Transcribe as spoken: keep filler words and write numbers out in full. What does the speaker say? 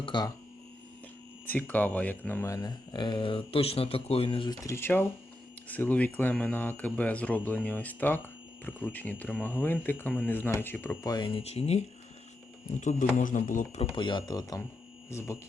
Така цікава, як на мене. Е, точно такої не зустрічав. Силові клеми на А К Б зроблені ось так, прикручені трьома гвинтиками, не знаю, чи пропаяні, чи ні. Ну, тут би можна було б пропаяти отам з боків.